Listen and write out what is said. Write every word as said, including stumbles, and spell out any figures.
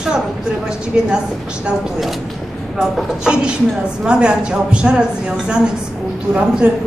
Obszarów, które właściwie nas kształtują. Bo chcieliśmy rozmawiać o obszarach związanych z kulturą, które